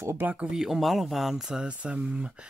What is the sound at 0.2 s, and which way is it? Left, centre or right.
Speech, right.